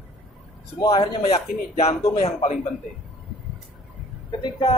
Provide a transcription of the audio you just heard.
Semua akhirnya meyakini jantung yang paling penting. Ketika